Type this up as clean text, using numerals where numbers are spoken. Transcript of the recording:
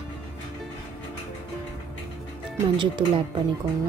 மஞ்சத்தூள் ஆட் பண்ணிக்கோங்க.